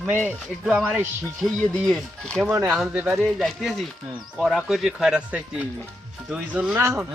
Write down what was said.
একটু আমারে শিখাইয়ে দিয়ে। কেমন এখন যে বাড়ি যাইতেছি করা করে খয়রাত চাইতে হইবে। দুইজন না।